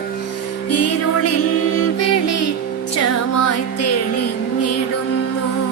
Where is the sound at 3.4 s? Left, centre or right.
Left.